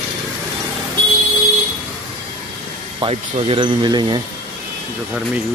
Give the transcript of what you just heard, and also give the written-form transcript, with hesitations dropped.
Pipes वगैरह भी मिलेंगे जो घर में यूज।